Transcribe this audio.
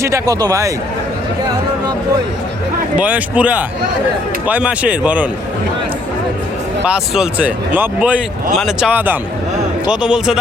সেটা কত ভাই? বয়স পুরা কয় মাসের ভরণ? 5 চলছে। 90 মানে চাওয়া দাম। কত বলছে?